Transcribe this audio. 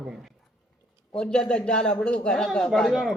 கொஞ்சம் செஞ்சாலும் அப்படி. வடிவான.